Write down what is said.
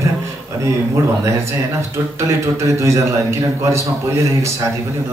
अनि मुड भन्दाखेरि चाहिँ होइन, टोटल्ली टोटल्ली दुईजनालाई, किनभने करिश्मा पहिल्यैदेखिको साथी पनि।